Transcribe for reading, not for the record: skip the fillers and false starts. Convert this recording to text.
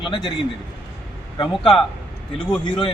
జరిగింది ఇది. ప్రముఖ తెలుగు హీరోయిన్.